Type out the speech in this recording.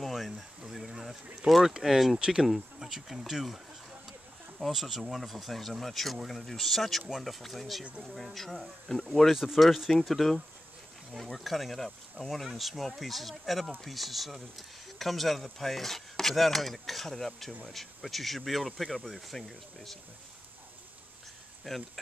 Loin, believe it or not. Pork and chicken. But you can do all sorts of wonderful things. I'm not sure we're going to do such wonderful things here, but we're going to try. And what is the first thing to do? Well, we're cutting it up. I want it in small pieces, edible pieces, so that it comes out of the paella without having to cut it up too much. But you should be able to pick it up with your fingers, basically. And